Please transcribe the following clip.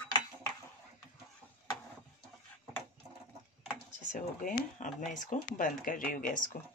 अच्छे से हो गए हैं। अब मैं इसको बंद कर रही हूँ गैस को।